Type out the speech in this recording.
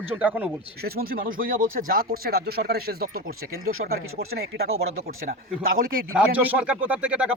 পর্যন্ত এখনো বলছি। সেচমন্ত্রী মানস ভূঁইয়া বলছে যা করছে রাজ্য সরকারের সেচ দপ্তর করছে, কেন্দ্রীয় সরকার কিছু করছে না, একটি টাকাও বরাদ্দ করছে না। তাহলে কি রাজ্য সরকার কোথা থেকে টাকা?